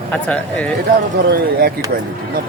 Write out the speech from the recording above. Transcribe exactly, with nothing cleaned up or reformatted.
আচ্ছা, এ- এটা আরো ধরো একই কোয়ালিটি।